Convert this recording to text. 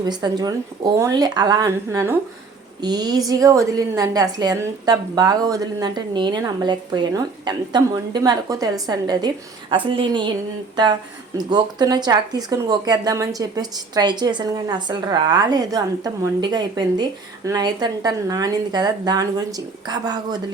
చూపిస్తాను చూడండి. ఓన్లీ అలా అంటున్నాను, ఈజీగా వదిలిందండి. అసలు ఎంత బాగా వదిలిందంటే నేనే నమ్మలేకపోయాను. ఎంత మొండి మరకో తెలుసండి అది. అసలు నేను ఎంత గోకుతున్న చాకు తీసుకుని గోకేద్దామని చెప్పేసి ట్రై చేశాను కానీ అసలు రాలేదు, అంత మొండిగా అయిపోయింది. నైట్ అంతా నానింది కదా, దాని గురించి ఇంకా బాగా వదిలింది.